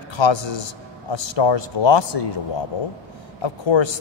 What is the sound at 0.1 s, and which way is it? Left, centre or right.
A man's voice, left.